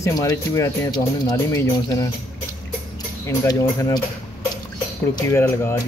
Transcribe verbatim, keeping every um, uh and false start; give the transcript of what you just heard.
से हमारे चूहे आते हैं तो हमने नाली में ही जो है ना इनका जो है ना कुड़की वगैरह लगा दी।